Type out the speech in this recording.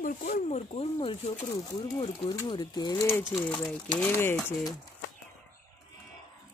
કુરમુર કુરમુર છોકરું કુરમુર કુરમુર કેવે છે ભાઈ, કેવે છે.